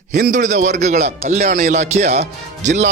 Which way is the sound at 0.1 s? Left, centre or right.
Right.